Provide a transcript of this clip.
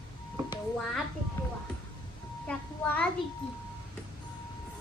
เดี๋ยววาร์ปดีกว่า จากวาร์ปจริงๆ